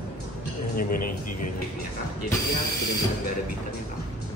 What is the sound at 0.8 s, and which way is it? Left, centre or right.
Speech, left.